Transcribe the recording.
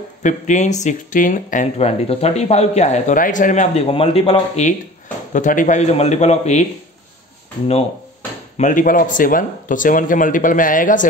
15, 16 and 20। तो 35 क्या है? तो राइट साइड में आप देखो मल्टीपल ऑफ 8, तो 35 is multiple of 8, no. Multiple of 7, तो 7 के मल्टीपल में आएगा।